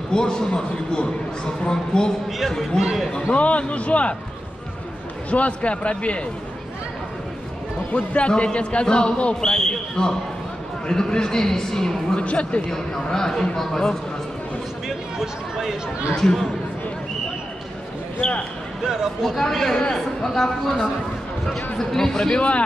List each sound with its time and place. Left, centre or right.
0.1 s a man's voice: centre
2.5 s speech: centre
3.3 s a man's voice: left
5.3 s a man's voice: left
7.9 s a man's voice: left; by 12.2 s centre
12.2 s a man's voice: left
12.7 s speech: centre
15.1 s a sound: centre
16.2 s speech: centre
18.9 s speech: centre
19.9 s speech: centre
21.7 s speech: centre
22.3 s a man's voice: left